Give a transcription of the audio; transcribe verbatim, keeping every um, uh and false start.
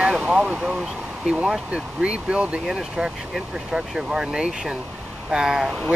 Of all of those, he wants to rebuild the infrastructure, infrastructure of our nation uh,